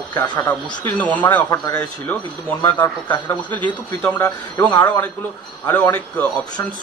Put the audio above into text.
পক্ষে আসাটা মুশকিল, কিন্তু মোহনবাগানের অফার তার কাছে ছিল, কিন্তু মোহনবাগান তার পক্ষে আসাটা মুশকিল, যেহেতু প্রীতমরা এবং আরও অনেক অপশনস।